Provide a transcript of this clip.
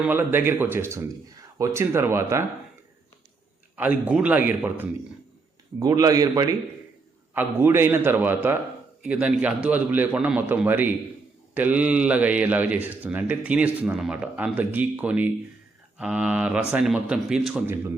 వల్ల దగ్గరికి వచ్చేస్తుంది. వచ్చిన తర్వాత అది గూడులాగా ఏర్పడుతుంది. గూడులాగా ఏర్పడి ఆ గూడు అయిన తర్వాత ఇక దానికి అద్దు అదుపు లేకుండా మొత్తం వరి తెల్లగా అయ్యేలాగా చేసేస్తుంది. అంటే తినేస్తుంది అన్నమాట. అంత గీక్కొని ఆ రసాన్ని మొత్తం పీల్చుకొని తింటుంది.